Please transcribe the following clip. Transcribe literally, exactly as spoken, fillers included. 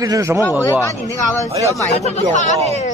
这是什么蘑菇啊？你那嘎达要买一个。